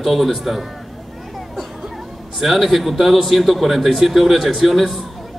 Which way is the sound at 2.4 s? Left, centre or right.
Centre.